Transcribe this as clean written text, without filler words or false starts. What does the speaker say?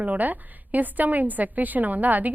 நம்மளோட ஹிஸ்டமைன் செக்ரீஷனை வந்து அதிக.